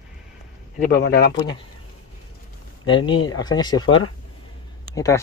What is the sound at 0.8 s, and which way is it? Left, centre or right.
Speech, left.